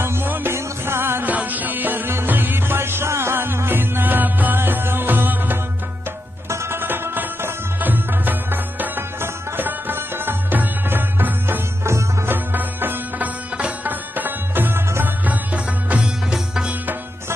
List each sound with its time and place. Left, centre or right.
0.0 s music: right
1.2 s music: right
6.5 s music: right
6.8 s music: right
15.2 s music: right